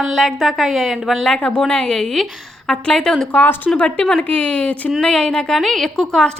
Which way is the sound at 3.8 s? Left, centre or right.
Left.